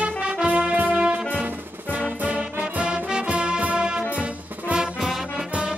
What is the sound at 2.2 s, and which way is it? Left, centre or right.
Music, right.